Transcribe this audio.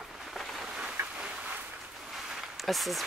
This is